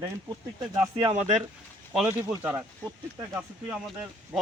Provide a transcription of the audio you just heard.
দেখেন প্রত্যেকটা গাছই আমাদের কোয়ালিটিফুল চারা, প্রত্যেকটা গাছেতেই আমাদের।